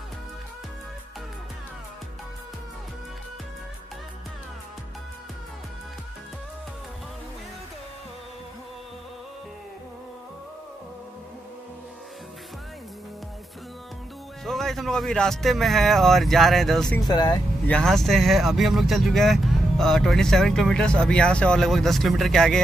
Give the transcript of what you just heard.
So guys हम लोग अभी रास्ते में हैं और जा रहे हैं दलसिंह सराय। यहाँ से है अभी हम लोग चल चुके हैं 27 किलोमीटर्स। अभी यहाँ से और लगभग 10 किलोमीटर के आगे।